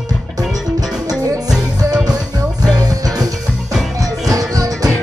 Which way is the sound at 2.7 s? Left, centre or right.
Right.